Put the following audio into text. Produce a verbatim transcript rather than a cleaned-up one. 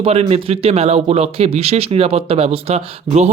সুপারের নেতৃত্বে মেলা উপলক্ষে বিশেষ নিরাপত্তা ব্যবস্থা গ্রহণ।